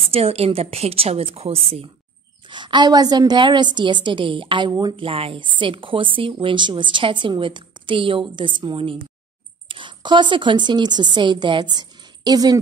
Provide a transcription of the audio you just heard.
Still in the picture with Khosi. "I was embarrassed yesterday, I won't lie," said Khosi when she was chatting with Theo this morning. Khosi continued to say that even